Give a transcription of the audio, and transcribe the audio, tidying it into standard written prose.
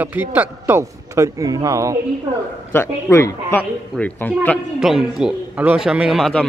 皮蛋豆腐腾云号哦，在瑞芳站通过。啊，如果下面个马站。